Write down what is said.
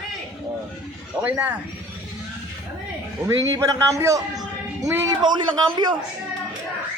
Oh. Okay na. Humingi pa ng kambyo. Humingi pa uli ng kambyo.